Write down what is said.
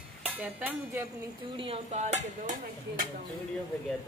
कहता है मुझे अपनी चूड़ियां उतार के दो, मैं खेलता हूँ। चूड़ियों पे कहता।